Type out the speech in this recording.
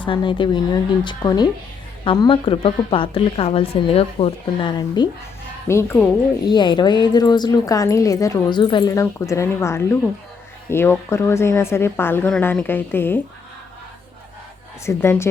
అయితే వినియోగించుకొని అమ్మ కృపకు పాత్రలు కావాల్సిందిగా కోరుతున్నానండి. మీకు ఈ 25 రోజులు కానీ లేదా రోజు వెళ్ళడం కుదరని వాళ్ళు ఏ ఒక్క రోజైనా సరే పాల్గొనడానికైతే సిద్ధం.